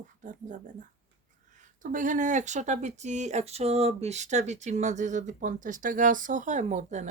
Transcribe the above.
ফুটানো যাবে না। তবে এখানে 100টা বিচি, 120টা বিচির মাঝে যদি 50টা গাছও হয়, মোর দেন।